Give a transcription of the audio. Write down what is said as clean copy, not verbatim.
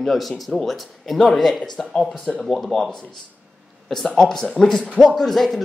No sense at all. And not only that, it's the opposite of what the Bible says. It's the opposite. I mean, because what good is that going to